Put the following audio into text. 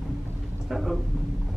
Uh-oh.